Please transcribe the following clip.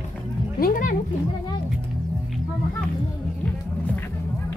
Ninh cái này, ninh cái này.